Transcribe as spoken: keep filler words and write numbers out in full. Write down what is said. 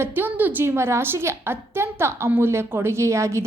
ಪ್ರತಿಯೊಂದು ಜೀವರಾಶಿಗೆ ಅತ್ಯಂತ ಅಮೂಲ್ಯ ಕೊಡುಗೆಯಾಗಿದೆ.